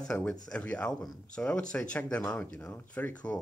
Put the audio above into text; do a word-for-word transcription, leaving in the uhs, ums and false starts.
With every album. So I would say check them out, you know, it's very cool.